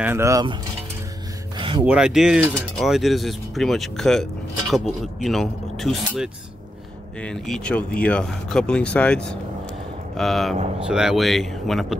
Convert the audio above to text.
And what I did is, all I did is just pretty much cut a couple, you know, two slits in each of the coupling sides. So that way when I put